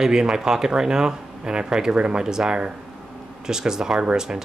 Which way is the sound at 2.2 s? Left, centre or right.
Centre.